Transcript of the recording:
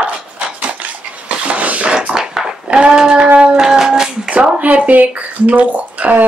Dan heb ik nog.